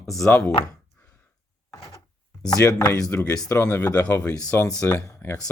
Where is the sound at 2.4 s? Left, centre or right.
Left.